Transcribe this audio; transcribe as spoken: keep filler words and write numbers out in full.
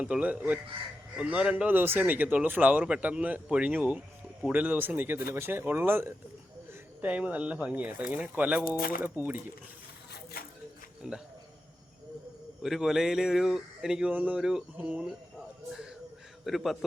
കാണത്തുള്ളൂ. ഒ- ഒന്നോ രണ്ടോ ദിവസമേ നിൽക്കത്തുള്ളൂ. ഫ്ലവർ പെട്ടെന്ന് പൊഴിഞ്ഞു പോവും. കൂടുതൽ ദിവസം നിൽക്കത്തില്ല. പക്ഷേ ഉള്ള ടൈം നല്ല ഭംഗിയാട്ടോ. ഇങ്ങനെ കൊല പോലെ പൂ പിടിക്കും. എന്താ ഒരു കൊലയിൽ ഒരു എനിക്ക് തോന്നുന്നു ഒരു മൂന്ന് ഒരു പത്ത്.